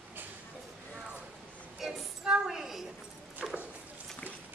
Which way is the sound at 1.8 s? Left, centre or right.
Centre.